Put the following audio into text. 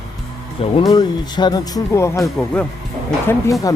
자, 오늘 이 차는 출고할 거고요. 캠핑카.